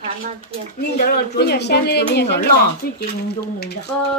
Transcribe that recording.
Linh đó là chủ yếu xe lên, mình lo chứ chị dùng dùng.